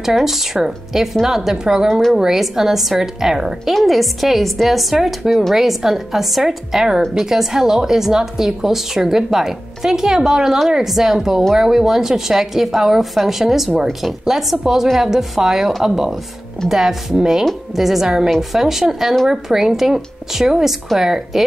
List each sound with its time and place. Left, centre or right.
0.1 s a woman's voice: centre
1.9 s a woman's voice: centre
2.1 s a woman's voice: centre
3.7 s a woman's voice: centre